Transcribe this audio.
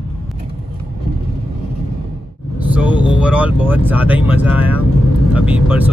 So overall बहुत ज़्यादा ही मज़ा आया। अभी परसों।